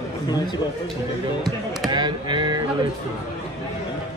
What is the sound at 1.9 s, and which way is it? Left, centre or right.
Speech, centre.